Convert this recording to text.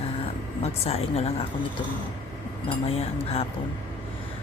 Magsaing na lang ako nito mamaya ang hapon.